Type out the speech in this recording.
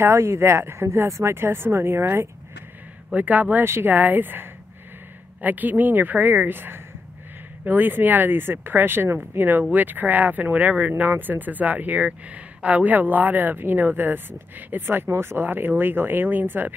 Tell you that, and that's my testimony, all right? Well, God bless you guys. Keep me in your prayers. Release me out of these oppression of, you know, witchcraft and whatever nonsense is out here. We have a lot of, you know, this, it's like a lot of illegal aliens up.